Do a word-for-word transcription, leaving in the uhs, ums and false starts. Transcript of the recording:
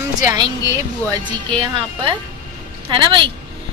हम जाएंगे बुआ जी के यहाँ पर, है ना भाई?